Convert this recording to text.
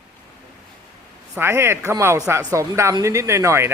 สาเหตุเขม่าสะสมดำนิดๆหน่อยๆ